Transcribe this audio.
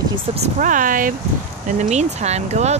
If you subscribe. In the meantime, go out.